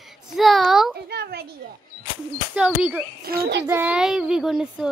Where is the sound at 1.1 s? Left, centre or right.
Right.